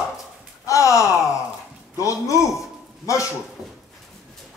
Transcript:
Ah, don't move. Mushroom.